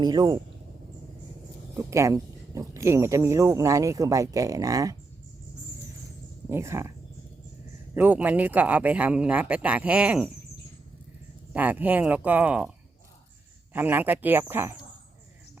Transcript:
มีลูก ทุกแก่ทุกกิ่งมันจะมีลูกนะ นี่คือใบแก่นะ นี่ค่ะ ลูกมันนี่ก็เอาไปทำนะ ไปตากแห้ง ตากแห้งแล้วก็ทำน้ำกระเจี๊ยบค่ะ